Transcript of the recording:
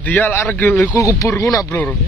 Dial argil iku kubur ngono, Bro.